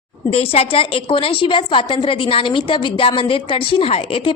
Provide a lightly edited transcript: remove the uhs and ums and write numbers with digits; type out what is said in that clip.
देशाच्या 79व्या स्वातंत्र्य दिनानिमित्त विद्यामंदिर तडशिन्हाळ येथे.